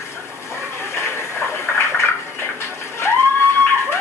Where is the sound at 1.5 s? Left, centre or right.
Left.